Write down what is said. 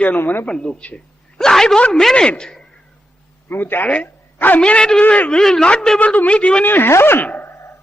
એનું મને પણ દુઃખ છે. I don't mean it. હું ત્યારે I mean it, we will not be able to meet even in heaven.